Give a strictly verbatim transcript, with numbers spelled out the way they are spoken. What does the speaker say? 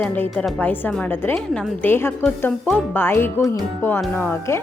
ಅಂದರೆ ಈ ಥರ ಪಾಯಸ ಮಾಡಿದ್ರೆ ನಮ್ಮ ದೇಹಕ್ಕೂ ತಂಪು, ಬಾಯಿಗೂ ಇಂಪು ಅನ್ನೋ ಹಾಗೆ.